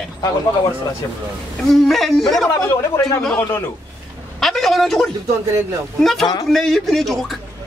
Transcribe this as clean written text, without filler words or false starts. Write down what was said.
A kɔni b'a ka wari sara chef. Mais ne bɔra i n'a bɛ ɲɔgɔn dɔn de o. An bɛ ɲɔgɔn dɔn cogo di? Lipton kelen dilan. N ka fɛnw tununnen, i bɛn'i jɔ ko.